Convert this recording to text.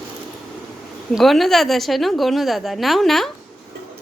গনু দাদা, শোনো, গনু দাদা, নাও নাও।